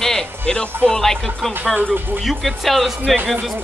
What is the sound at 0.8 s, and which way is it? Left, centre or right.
Speech, centre.